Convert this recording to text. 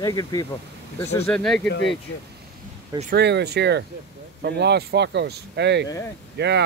Naked people. This is a naked beach. There's three of us here from Los Fuckos. Hey. Yeah.